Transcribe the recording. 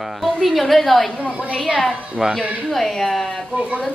Cô cũng đi nhiều nơi rồi nhưng mà cô thấy nhiều những người cô lớn.